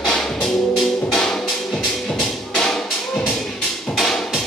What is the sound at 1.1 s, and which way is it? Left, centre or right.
Music, centre.